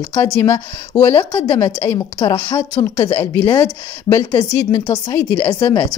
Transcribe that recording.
القادمة، ولا قدمت أي مقترحات تنقذ البلاد، بل تزيد من تصعيد الأزمات.